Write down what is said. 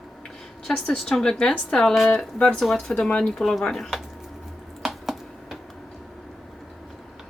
Ciasto jest ciągle gęste, ale bardzo łatwe do manipulowania.